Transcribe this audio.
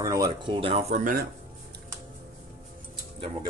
I'm going to let it cool down for a minute. Then we'll get